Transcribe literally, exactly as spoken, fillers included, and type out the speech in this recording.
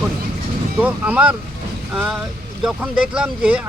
করি। তো আমার আহ, যখন দেখলাম যে।